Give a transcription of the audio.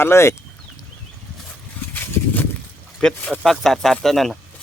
ดเลย เพชรตักสาดสาดเท่านั้นน่ะ